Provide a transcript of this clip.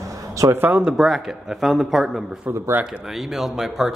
So I found the bracket. I found the part number for the bracket, and I emailed my parts